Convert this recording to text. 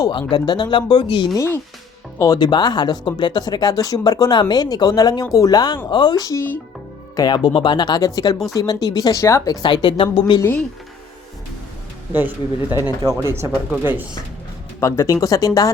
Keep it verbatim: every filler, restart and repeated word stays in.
Ang ganda ng Lamborghini. O, di ba? Halos kompletos recados yung barko namin. Ikaw na lang yung kulang. Oh, she. Kaya bumaba na kagad si Kalbong Seaman T V sa shop. Excited nang bumili. Guys, bibili tayo ng chocolate sa barko, guys. Pagdating ko sa tindahan